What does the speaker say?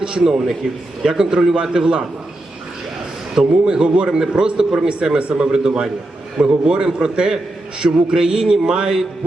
Чиновників, як контролювати владу. Тому ми говоримо не просто про місцеве самоврядування, ми говоримо про те, що в Україні мають